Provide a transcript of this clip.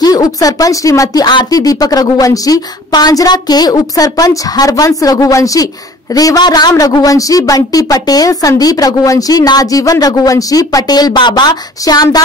की उप सरपंच श्रीमती आरती दीपक रघुवंशी, पांजरा के उप सरपंच हरवंश रघुवंशी, रेवा राम रघुवंशी, बंटी पटेल, संदीप रघुवंशी, नाजीवन रघुवंशी, पटेल बाबा, श्यामदास।